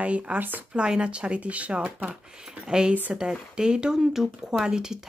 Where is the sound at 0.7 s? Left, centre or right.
Right.